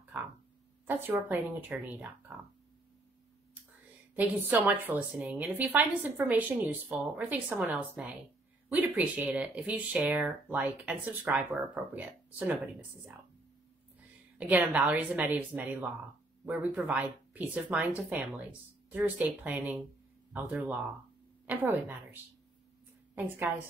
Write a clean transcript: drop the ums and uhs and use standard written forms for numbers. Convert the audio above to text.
Com. That's yourplanningattorney.com. Thank you so much for listening. And if you find this information useful or think someone else may, we'd appreciate it if you share, like, and subscribe where appropriate so nobody misses out. Again, I'm Valerie Zammitti of Zammitti Law, where we provide peace of mind to families through estate planning, elder law, and probate matters. Thanks, guys.